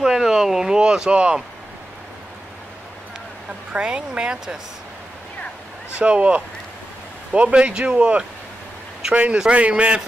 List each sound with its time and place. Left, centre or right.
0.0 s speech: centre
3.7 s speech: centre
5.9 s speech: right